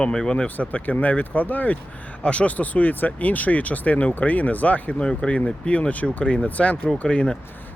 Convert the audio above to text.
Вони все-таки не відкладають. А що стосується іншої частини України, Західної України, півночі України, центру України,